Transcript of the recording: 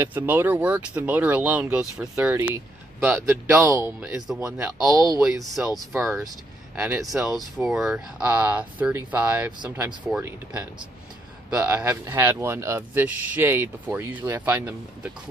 If the motor works, the motor alone goes for 30, but the dome is the one that always sells first, and it sells for 35, sometimes 40, depends. But I haven't had one of this shade before. Usually I find them the